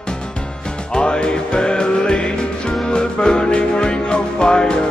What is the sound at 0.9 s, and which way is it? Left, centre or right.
Music, left.